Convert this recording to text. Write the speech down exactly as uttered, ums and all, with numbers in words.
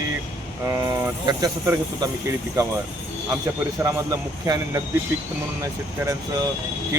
अं, चर्चासत्र घेत होतो आम्ही केळी पिकावर. आमच्या परिसरामधलं मुख्य आणि नगदी पीक म्हणून शेतकऱ्यांचं.